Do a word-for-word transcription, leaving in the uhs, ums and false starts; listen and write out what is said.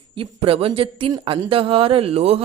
இப்பிரபஞ்சத்தின் அந்தகார லோக.